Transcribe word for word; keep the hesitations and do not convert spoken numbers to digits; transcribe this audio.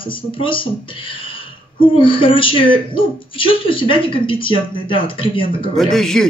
С вопросом. Ух, короче, ну, чувствую себя некомпетентной, да, откровенно говоря. Подожди.